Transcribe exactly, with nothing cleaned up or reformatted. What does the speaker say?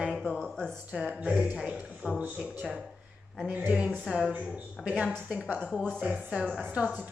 Enable us to meditate upon the picture. And in doing so, I began to think about the horses. So I started.